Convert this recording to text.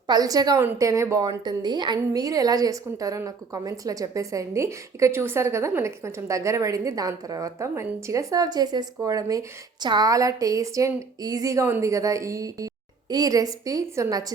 పల్చగా ఉంటేనే బాగుంటుంది. అండ్ మీరు ఎలా చేసుకుంటారో నాకు కామెంట్స్లో చెప్పేసేయండి. ఇక్కడ చూసారు కదా, మనకి కొంచెం దగ్గర పడింది. దాని తర్వాత మంచిగా సర్వ్ చేసేసుకోవడమే. చాలా టేస్టీ అండ్ ఈజీగా ఉంది కదా ఈ రెసిపీ. సో నచ్చి.